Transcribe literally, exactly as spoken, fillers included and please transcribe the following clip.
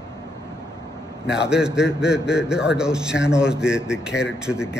Now, there's there there there, there are those channels that, that cater to the